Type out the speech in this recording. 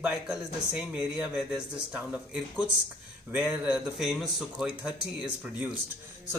Baikal is the same area where there's this town of Irkutsk, where the famous Sukhoi 30 is produced. So